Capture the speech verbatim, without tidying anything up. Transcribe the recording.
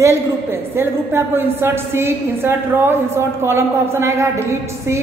Cell group पे, cell group पे आपको insert sheet, insert row, insert column का ऑप्शन आएगा, डिलीट सीट।